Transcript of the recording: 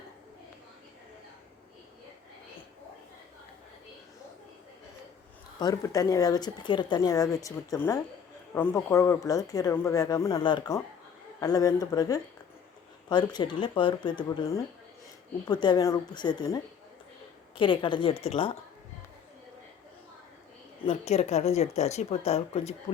பருப்பு தனியாக வேக வச்சு கீரை தனியாக வேக வச்சு கொடுத்தோம்னா ரொம்ப குழகுழப்பு இல்லாத கீரை ரொம்ப வேகாமல் நல்லாயிருக்கும். நல்லா வெந்த பிறகு பருப்பு சட்டியில் பருப்பு எடுத்து போட்டுக்கின்னு உப்பு தேவையான உப்பு சேர்த்துக்கின்னு கீரையை கடைஞ்சி எடுத்துக்கலாம். இந்த கீரை கடைஞ்சி எடுத்தாச்சு. இப்போ கொஞ்சம் புளி.